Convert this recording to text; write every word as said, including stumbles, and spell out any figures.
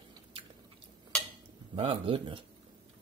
My goodness.